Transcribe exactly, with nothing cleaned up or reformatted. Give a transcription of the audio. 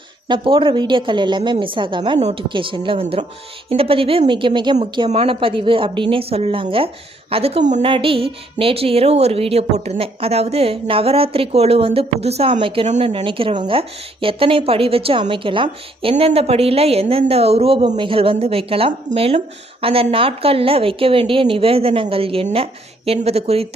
நான் போடுற வீடியோக்கள் எல்லாமே மிஸ் ஆகாமல் நோட்டிஃபிகேஷனில் வந்துடும். இந்த பதிவு மிக மிக முக்கியமான பதிவு அப்படின்னே சொல்லலாங்க. அதுக்கு முன்னாடி நேற்று இரவு ஒரு வீடியோ போட்டிருந்தேன். அதாவது நவராத்திரி கோலு வந்து புதுசாக அமைக்கணும்னு நினைக்கிறவங்க எத்தனை படி வச்சு அமைக்கலாம், எந்தெந்த படியில் எந்தெந்த உருவ பொம்மைகள் வந்து வைக்கலாம், மேலும் அந்த நாட்களில் வைக்க வேண்டிய நிவேதனங்கள் என்ன என்பது குறித்து.